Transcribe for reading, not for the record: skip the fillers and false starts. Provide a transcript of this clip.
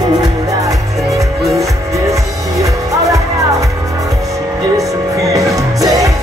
Whole lot of she disappeared. All right now, she disappeared. Take